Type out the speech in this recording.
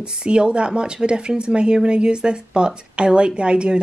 See all that much of a difference in my hair when I use this, but I like the idea.